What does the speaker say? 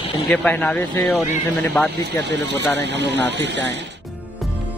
इनके पहनावे से और इनसे मैंने बात भी किया तो ये लोग बता रहे हैं कि हम लोग नासिक से आए हैं।